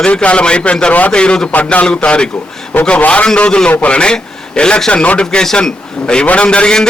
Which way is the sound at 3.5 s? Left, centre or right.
Left.